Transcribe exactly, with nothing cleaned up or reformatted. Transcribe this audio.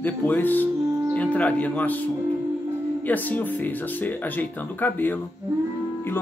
Depois entraria no assunto. E assim o fez, ajeitando o cabelo.